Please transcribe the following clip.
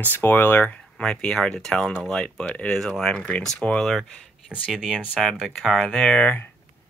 Spoiler. Might be hard to tell in the light, but it is a lime green spoiler. You can see the inside of the car there.